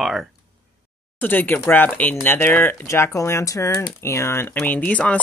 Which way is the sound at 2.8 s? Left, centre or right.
Left.